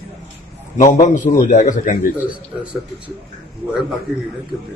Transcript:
नवंबर में शुरू हो जाएगा सेकेंड वीक से। ऐसा कुछ हुआ है, बाकी निर्णय।